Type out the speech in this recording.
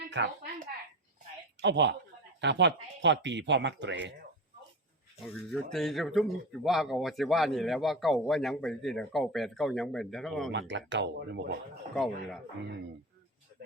ครับ เอาพ่อถ้าพ่อตีพ่อมักเตร ตีทุ่มว่าก็ว่าสิว่านี่แหละว่าเก้าว่าหยังไปที่น่ะ98เก้าหยังไปแล้ว โอ้มักละเก่านี่บ่พ่อ เก้านี่ล่ะ อืม